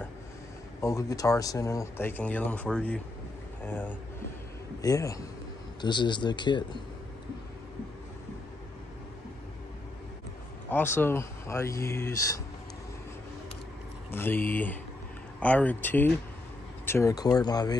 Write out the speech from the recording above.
Local Guitar Center, they can get them for you. And yeah, this is the kit. Also, I use the iRig 2 to record my